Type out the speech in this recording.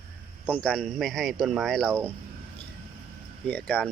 ป้องกันไม่ให้ต้นไม้เรา มีอาการ